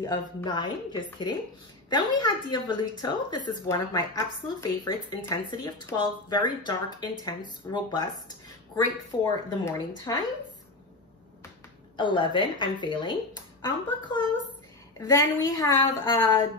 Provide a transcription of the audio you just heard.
Of 9, just kidding. Then we have Diavolitto. This is one of my absolute favorites. Intensity of 12, very dark, intense, robust. Great for the morning times. 11, I'm failing, but close. Then we have